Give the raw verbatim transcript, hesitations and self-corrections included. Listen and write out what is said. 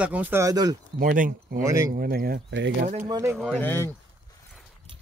Kumusta, idol? Morning. Morning. Morning, ha. There you go. Morning, morning, morning. Morning.